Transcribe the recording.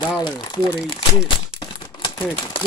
$1.48. Can't complain.